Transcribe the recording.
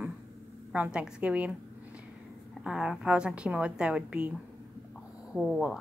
Around Thanksgiving. If I was on chemo, that would be a whole lot.